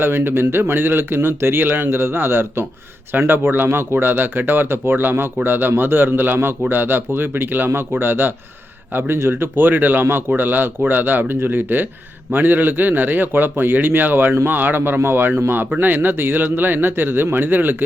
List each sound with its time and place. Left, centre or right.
0.0 s speech: right